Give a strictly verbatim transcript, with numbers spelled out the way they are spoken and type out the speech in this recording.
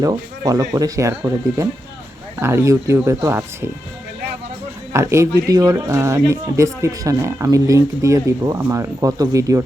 Follow করে share করে দিবেন। আর ইউটিউবে তো আছেই। আর এই ভিডিওর ডেসক্রিপশানে আমি লিংক দিয়ে দিব আমার গত ভিডিও।